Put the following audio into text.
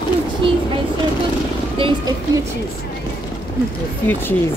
Few cheese I circled. There is a few cheese. A few cheese.